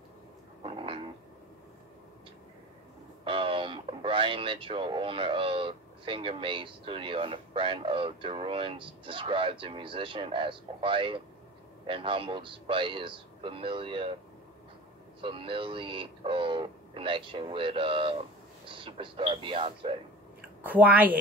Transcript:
Brian Mitchell, owner of Fingermade Studio and a friend of Derouen, described the musician as quiet and humble despite his familial connection with superstar Beyonce. Quiet.